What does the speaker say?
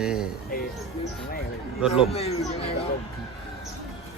รถล่ม